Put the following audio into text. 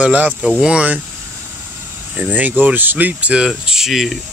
After 1 and ain't go to sleep till shit.